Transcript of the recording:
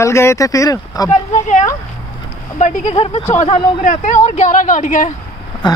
कल गए थे फिर अब कल मैं गया, बड़ी के घर में 14 लोग रहते हैं और 11 गाड़ियां हैं।